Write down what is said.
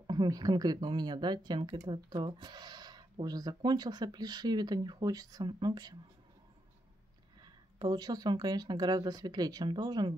Конкретно у меня, да, оттенок этот, то уже закончился плешивит, не хочется. Ну, в общем, получился он, конечно, гораздо светлее, чем должен.